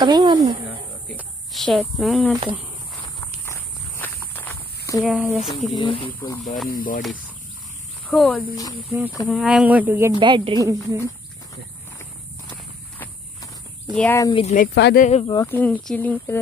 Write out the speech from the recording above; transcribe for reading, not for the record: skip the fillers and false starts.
Coming or not? Not working. Shit, man, not. Yeah, just Here people burn bodies. Holy, I am going to get bad dreams, man. Yeah, I'm with my father, walking, chilling.